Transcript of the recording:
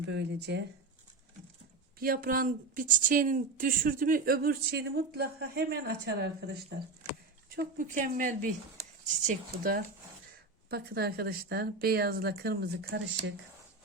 Böylece. Bir yaprağın bir çiçeğini düşürdü mü öbür çiçeğini mutlaka hemen açar arkadaşlar. Çok mükemmel bir çiçek bu da. Bakın arkadaşlar, beyazla kırmızı karışık.